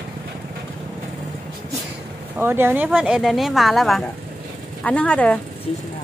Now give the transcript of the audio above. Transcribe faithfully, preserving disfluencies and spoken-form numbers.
โอ้เดี๋ยวนี้เพิ่นเอ็ดเดี๋ยวนี้มาแล้วป่ะ อันนึงค่ะเด้อ